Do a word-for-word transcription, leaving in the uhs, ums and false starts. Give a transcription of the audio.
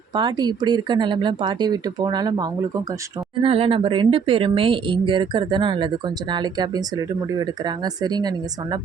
பாட்டி இப்படி இருக்க நிலமையில பாட்டியை விட்டு போனாலும் அவங்களுக்கும் கஷ்டம். அதனால நம்ம ரெண்டு பேருமே இங்கே இருக்கிறது தான் நல்லது கொஞ்ச நாளைக்கு அப்படின்னு சொல்லிட்டு முடிவு எடுக்கிறாங்க. சரிங்க, நீங்கள் சொன்ன.